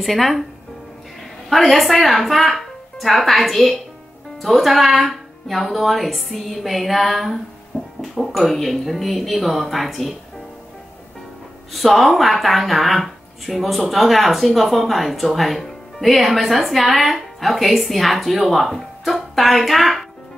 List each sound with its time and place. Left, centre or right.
0.0 s speech: centre
1.5 s speech: centre
11.7 s speech: centre